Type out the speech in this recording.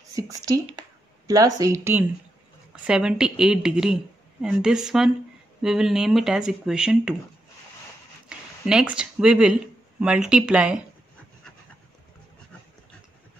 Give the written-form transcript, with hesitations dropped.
60 plus 18, 78 degree, and this one we will name it as equation 2. Next we will multiply.